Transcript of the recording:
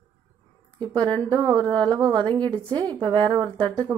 இப்போ ரெண்டும் ஒரு அளவு வதங்கிடுச்சு. இப்போ வேறு ஒரு தட்டுக்கு